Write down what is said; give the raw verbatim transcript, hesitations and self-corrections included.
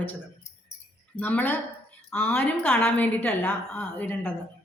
വെച്ചത്. നമ്മൾ ആരും കാണാൻ വേണ്ടിയിട്ടല്ല ഇടേണ്ടത്.